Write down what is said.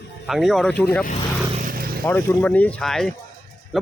ฝั่งนี้อรชุนครับ อรชุนวันนี้ฉาย